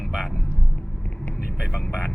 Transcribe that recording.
บาน นี่ไปบางบาน